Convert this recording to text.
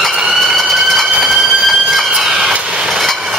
(no speech)